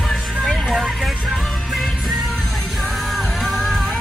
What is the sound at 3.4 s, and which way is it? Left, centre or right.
Music, centre.